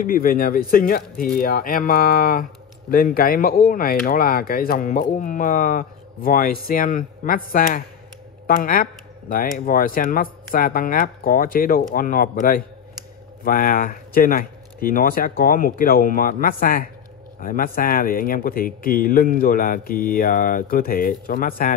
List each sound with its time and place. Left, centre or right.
0.0 s speech: left